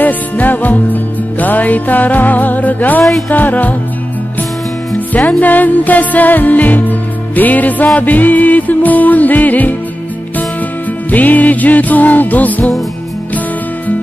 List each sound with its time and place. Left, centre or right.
0.0 s music: left
3.0 s music: centre
3.3 s music: left
5.4 s music: left
11.1 s music: left